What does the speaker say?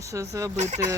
Зробити.